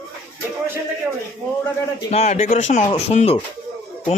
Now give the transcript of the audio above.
ডেকোরেশনটা কেমন? 15 টাকা একটা। না, ডেকোরেশন সুন্দর।